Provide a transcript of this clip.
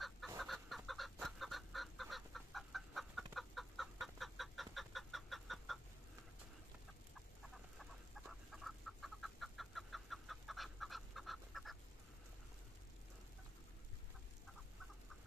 (no speech)